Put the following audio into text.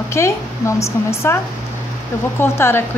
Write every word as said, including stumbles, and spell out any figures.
Ok? Vamos começar? Eu vou cortar a